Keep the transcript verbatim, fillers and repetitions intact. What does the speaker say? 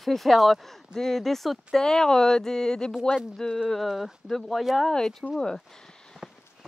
Fait faire des, des sauts de terre, des, des brouettes de, de broyat et tout.